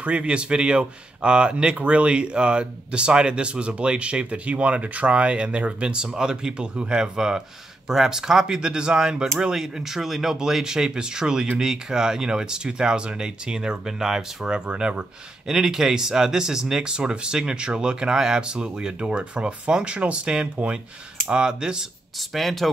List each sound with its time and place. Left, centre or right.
0.0 s a man's voice: right
22.3 s speech: centre